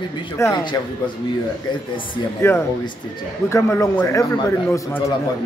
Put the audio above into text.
Bishop Chef because we at the SCM, always teaching. We come a long way. Everybody knows Martin. It's all about.